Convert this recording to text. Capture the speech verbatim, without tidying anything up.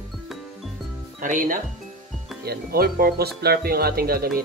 Harina. Yan, all-purpose flour po yung ating gagamitin.